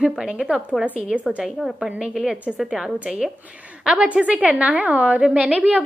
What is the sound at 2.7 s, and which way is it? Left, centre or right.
Speech, centre.